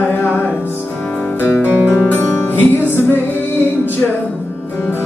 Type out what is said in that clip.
Eyes. He is an angel.